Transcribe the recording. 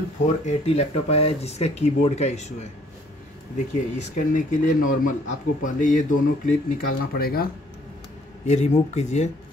480 laptop आया है जिसका कीबोर्ड का इशू है। देखिए, इस करने के लिए नॉर्मल आपको पहले ये दोनों क्लिप निकालना पड़ेगा, ये रिमूव कीजिए।